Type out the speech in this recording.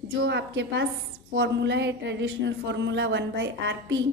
जो आपके पास फॉर्मूला है traditional formula 1 by RP।